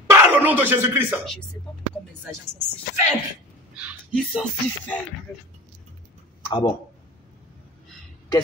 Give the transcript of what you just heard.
Par le nom de Jésus-Christ. Je ne sais pas pourquoi mes agents sont si faibles. Ils sont si faibles. Ah bon?